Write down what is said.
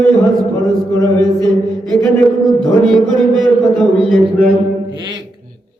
হজ ফরজ করা হয়েছে। এখানে কোনো ধনী গরিবের কথা উল্লেখ নাই। ঠিক।